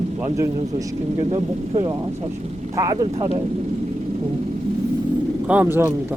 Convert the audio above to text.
완전 현소시키는 게 내 목표야, 사실. 다들 타라야 돼. 감사합니다.